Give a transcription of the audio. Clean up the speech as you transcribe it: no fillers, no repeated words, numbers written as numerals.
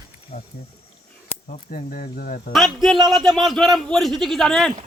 আছে সব ট্যাংরা এক জায়গায় তো। হাত দিয়ে লালাতে মাছ ধরার পরিস্থিতি কি জানেন?